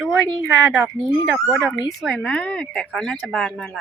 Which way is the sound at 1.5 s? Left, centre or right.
Centre.